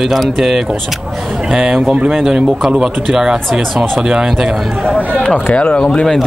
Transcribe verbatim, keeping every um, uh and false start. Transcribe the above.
Di tante cose. È un complimento e un in bocca al lupo a tutti i ragazzi che sono stati veramente grandi. Ok, allora complimenti.